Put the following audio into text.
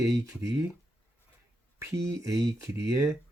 길이, PA 길이의